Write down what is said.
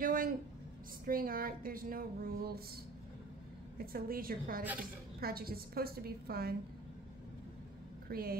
Doing string art, there's no rules. It's a leisure project. It's supposed to be fun, creative.